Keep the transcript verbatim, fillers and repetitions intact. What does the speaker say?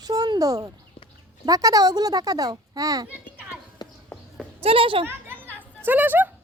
সুন্দর। ধাক্কা দাও, ওগুলো ধাক্কা দাও। হ্যাঁ, চলে এসো, চলে এসো।